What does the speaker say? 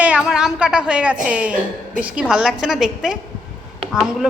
আমার আম কাটা হয়ে গেছে, বেশ কি ভাল লাগছে না দেখতে আমগুলো।